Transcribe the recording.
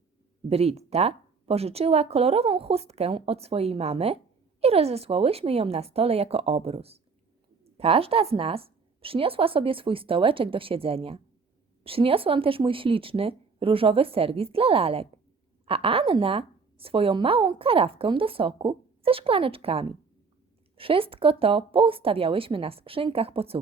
Britta pożyczyła kolorową chustkę od swojej mamy i rozesłałyśmy ją na stole jako obrus. Każda z nas przyniosła sobie swój stołeczek do siedzenia. Przyniosłam też mój śliczny, różowy serwis dla lalek, a Anna swoją małą karafkę do soku ze szklaneczkami. Wszystko to poustawiałyśmy na skrzynkach po cukrze.